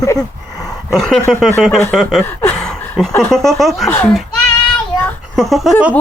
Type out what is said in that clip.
그